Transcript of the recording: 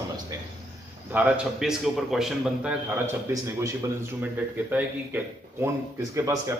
समझते हैं। धारा 26 के ऊपर क्वेश्चन बनता है। धारा 26 negotiable instrument act कहता है कि कौन किसके पास।